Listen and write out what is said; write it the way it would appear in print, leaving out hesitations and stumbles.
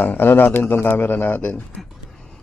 Ano natin tong camera natin?